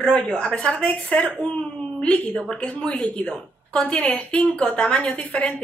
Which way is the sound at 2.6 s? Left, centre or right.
Centre.